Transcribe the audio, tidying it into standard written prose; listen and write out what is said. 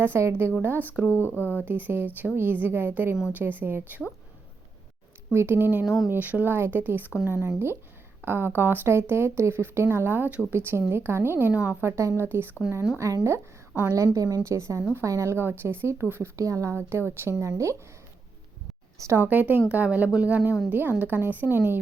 సైడ్ది కూడా స్క్రూ తీసేయచ్చు, ఈజీగా అయితే రిమూవ్ చేసేయచ్చు. వీటిని నేను మీషోలో అయితే తీసుకున్నానండి. కాస్ట్ అయితే 315 అలా చూపించింది, కానీ నేను ఆఫర్ టైంలో తీసుకున్నాను and online payment చేశాను. ఫైనల్గా వచ్చేసి 250 అలా అయితే వచ్చిందండి. స్టాక్ అయితే ఇంకా అవైలబుల్గానే ఉంది, అందుకనేసి నేను ఈ